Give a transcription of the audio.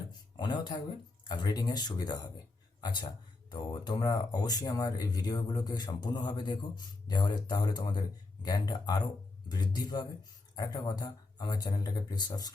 মনেও থাকবে আর রিডিংয়ের সুবিধা হবে। আচ্ছা, তো তোমরা অবশ্যই আমার এই ভিডিওগুলোকে সম্পূর্ণভাবে দেখো, তাহলে তোমাদের জ্ঞানটা আরও বৃদ্ধি পাবে। আরেকটা কথা, আমার চ্যানেলটাকে প্লিজ সাবস্ক্রাইব।